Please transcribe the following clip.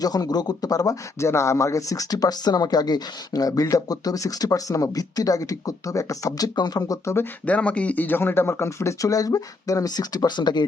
যখন গ্রো করতে পারবা যে না, আমার আগে 60% আমাকে আগে বিল্ড আপ করতে হবে, 60% আমার ভিত্তিটা আগে ঠিক করতে হবে, একটা সাবজেক্ট কনফার্ম করতে হবে, দেন আমাকে এই যখন এটা আমার কনফিডেন্স চলে আসবে, দেন আমি 60%টাকে।